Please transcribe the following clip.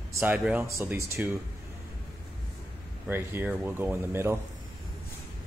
Side rail. So these two right here will go in the middle.